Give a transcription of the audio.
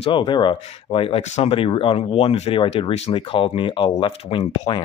Oh, they're a, like somebody on one video I did recently called me a left-wing plant.